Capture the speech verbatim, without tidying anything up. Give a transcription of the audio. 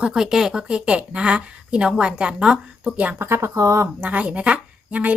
ค่อยๆแก้ค่อยๆแกะนะคะ พี่น้องวันจันทร์เนาะทุกอย่างประคับประคองนะคะ เห็นไหมคะยังไง